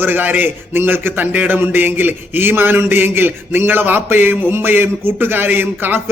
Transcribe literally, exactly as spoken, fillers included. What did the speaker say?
ാരെ, നിങ്ങൾക്ക് തന്റെ ഇടമുണ്ട് എങ്കിൽ, ഈമാനുണ്ട് എങ്കിൽ, നിങ്ങളെ വാപ്പയെയും ഉമ്മയെയും കൂട്ടുകാരെയും കാഫിർ.